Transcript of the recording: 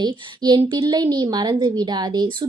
என் பிள்ளை நீ மறந்து விடாதே.